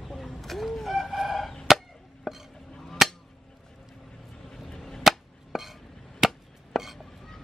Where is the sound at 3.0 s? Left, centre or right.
Centre.